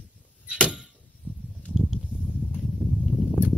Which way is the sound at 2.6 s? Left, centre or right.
Centre.